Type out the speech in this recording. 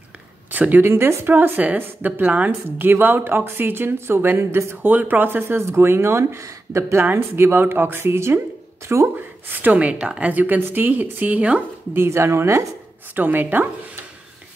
So during this process, the plants give out oxygen. So when this whole process is going on, the plants give out oxygen through stomata. As you can see here, these are known as stomata.